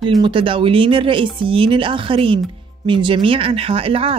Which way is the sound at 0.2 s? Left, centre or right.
Right.